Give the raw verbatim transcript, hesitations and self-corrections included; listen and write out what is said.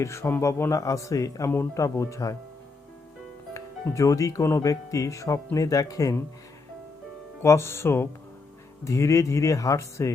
সম্ভাবনা আছে এমনটা বোঝায়। যদি কোনো ব্যক্তি স্বপ্নে দেখেন কচ্ছপ ধীরে ধীরে হাঁটছে।